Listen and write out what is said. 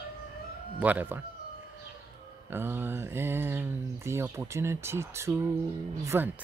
whatever. And the opportunity to vent.